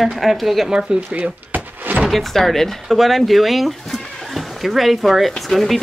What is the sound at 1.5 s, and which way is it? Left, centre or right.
Thunk, right.